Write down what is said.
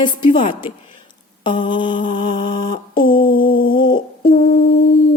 Співати. А, О, У.